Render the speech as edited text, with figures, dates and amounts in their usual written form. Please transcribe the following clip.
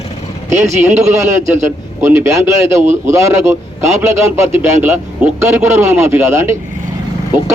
తేల్చి ఎందుకు కాలేదని తెలుసండి. కొన్ని బ్యాంకులు అయితే ఉదాహరణకు కాపుల కాన్పర్తి బ్యాంకుల ఒక్కరికి కూడా రుణమాఫీ కాదా అండి? ఒక్క